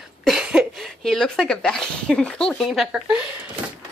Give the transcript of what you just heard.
He looks like a vacuum cleaner.